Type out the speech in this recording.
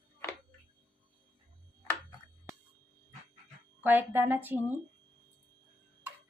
কয়েক দানা চিনি।